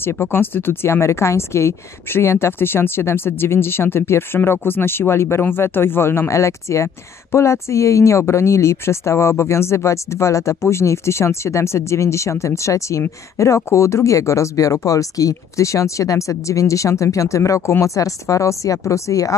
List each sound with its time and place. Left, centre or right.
0.0 s speech: left